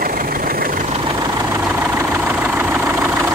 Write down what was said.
(no speech)